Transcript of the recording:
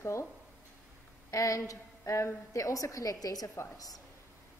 And they also collect data for us.